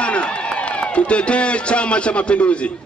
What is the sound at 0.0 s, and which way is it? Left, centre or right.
A man's voice, left.